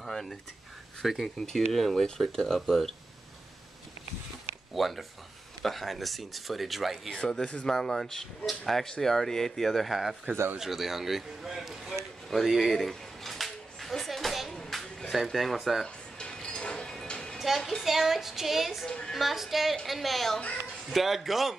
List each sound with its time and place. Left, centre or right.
0.0 s a sound: centre
1.0 s speech: centre
4.7 s speech: centre
7.2 s speech: centre
11.9 s a sound: centre
14.7 s speech: centre
16.2 s music: centre
17.4 s a woman's voice: centre
18.9 s a woman's voice: centre
19.1 s speech: centre